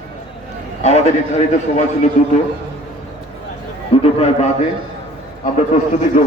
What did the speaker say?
আমাদের নির্ধারিত সময় ছিল 2টো, 2টো প্রায় বাজে। আমরা প্রস্তুতি গ্রহণ।